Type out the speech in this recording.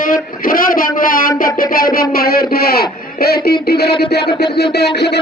সোনার বাংলা, আন্ডারটেকার এবং মায়ের দোয়া, এই তিনটি ঘোড়া কিন্তু এখন প্রতিযোগিতায় অংশগ্রহণ।